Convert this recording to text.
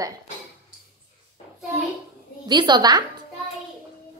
This or that?